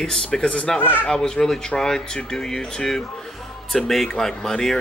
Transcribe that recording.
Because it's not like I was really trying to do YouTube to make like money or